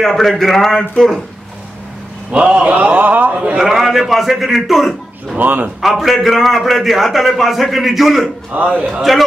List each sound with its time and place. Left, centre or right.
0.0 s speech: centre
2.3 s a man's voice: right
2.7 s speech: right
3.5 s a man's voice: centre
5.4 s speech: right
5.8 s a man's voice: centre
8.5 s speech: right
9.1 s a man's voice: centre